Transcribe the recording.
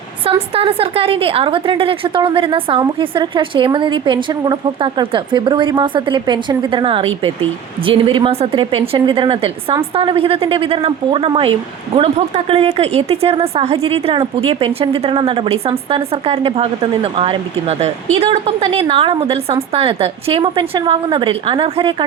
സംസ്ഥാന സർക്കാരിന്റെ 62 ലക്ഷത്തോളം വരുന്ന സാമൂഹ്യ സുരക്ഷാ ക്ഷേമനിധി പെൻഷൻ ഗുണഭോക്താക്കൾക്ക് ഫെബ്രുവരി മാസത്തിലെ പെൻഷൻ വിതരണ അറിയിപ്പെത്തി. ജനുവരി മാസത്തിലെ പെൻഷൻ വിതരണത്തിൽ സംസ്ഥാന വിഹിതത്തിന്റെ വിതരണം പൂർണ്ണമായും ഗുണഭോക്താക്കളിലേക്ക് എത്തിച്ചേർന്ന സാഹചര്യത്തിലാണ് പുതിയ പെൻഷൻ വിതരണ നടപടി സംസ്ഥാന സർക്കാരിന്റെ ഭാഗത്തു നിന്നും ആരംഭിക്കുന്നത്. ഇതോടൊപ്പം തന്നെ നാളെ മുതൽ സംസ്ഥാനത്ത് ക്ഷേമ പെൻഷൻ വാങ്ങുന്നവരിൽ അനർഹരെ.